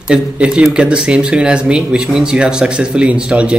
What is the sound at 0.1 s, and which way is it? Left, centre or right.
Speech, centre.